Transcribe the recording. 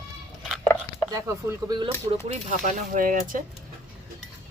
দেখো ফুলকপিগুলো পুরোপুরি ভাপানো হয়ে গেছে।